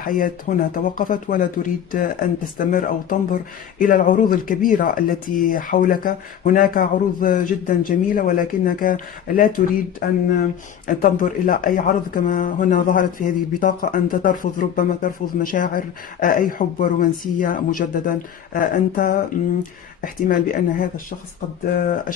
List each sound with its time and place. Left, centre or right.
0.0 s speech: left